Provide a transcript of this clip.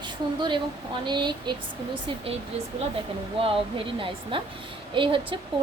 সুন্দর এবং অনেক এক্সক্লুসিভ এই ড্রেসগুলো দেখেন, wow, very nice না? এই হচ্ছে।